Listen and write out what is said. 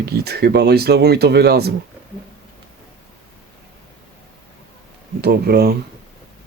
Git chyba, no i znowu mi to wylazło. Dobra.